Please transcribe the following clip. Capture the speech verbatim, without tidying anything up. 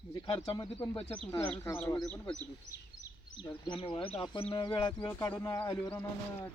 म्हणजे खर्चामध्ये पण बचत होते हा, असं तुम्हाला खर्चामध्ये पण बचत होते. वाटतं. बरं, धन्यवाद. आपण वेळात वेळ काढून ॲलोवेरा.